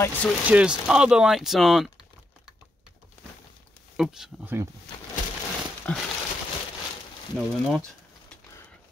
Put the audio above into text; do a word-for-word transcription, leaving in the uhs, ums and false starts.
Light switches, are the lights on? Oops, I think... No, they're not.